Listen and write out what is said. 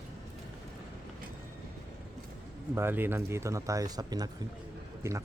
Bali, nandito na tayo sa.